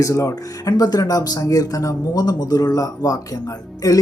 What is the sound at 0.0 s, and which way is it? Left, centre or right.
Speech, left.